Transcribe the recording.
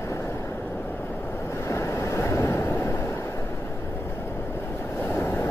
(no speech)